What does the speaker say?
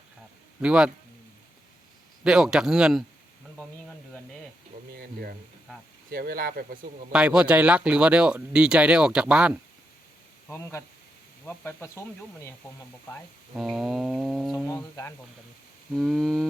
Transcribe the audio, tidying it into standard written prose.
ครับ หรือว่าได้ออกจากเฮือน มันบ่มีเงินเดือนเด้ บ่มีเงินเดือน ครับ เสียเวลาไปประชุมกับ ไปเพราะใจรักหรือว่าได้ดีใจได้ออกจากบ้าน ผมก็ว่าไปประชุมอยู่มื้อนี้ผมบ่ไป อ๋อ สมอคือการผมก็ อื